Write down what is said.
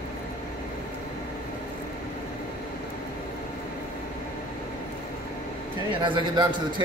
Okay, and as I get down to the